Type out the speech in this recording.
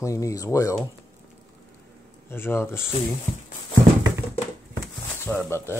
Clean these well, as y'all can see. Sorry about that.